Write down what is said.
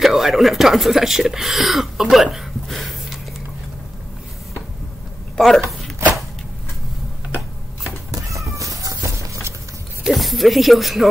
Go, I don't have time for that shit. But Potter. This video's not.